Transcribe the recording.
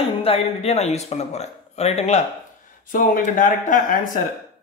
இந்த ஐடென்டிட்டியை நான் யூஸ் பண்ண போகிறேன், ரைட்டுங்களா? ஸோ உங்களுக்கு டேரெக்டாக ஆன்சர்.